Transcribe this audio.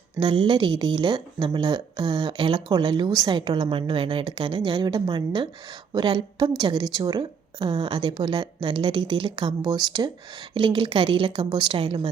നല്ല രീതിയിൽ നമ്മൾ ഇളക്കമുള്ള ലൂസായിട്ടുള്ള മണ്ണ് വേണം എടുക്കാൻ. ഞാനിവിടെ മണ്ണ് ഒരല്പം ചകിരിച്ചോറ്, അതേപോലെ നല്ല രീതിയിൽ കമ്പോസ്റ്റ് അല്ലെങ്കിൽ കരിയില കമ്പോസ്റ്റ് ആയാലും.